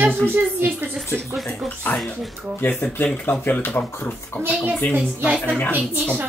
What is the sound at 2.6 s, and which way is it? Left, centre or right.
Speech, left.